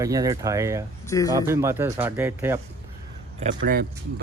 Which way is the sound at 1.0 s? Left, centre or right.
Centre.